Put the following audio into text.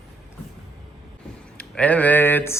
Evet.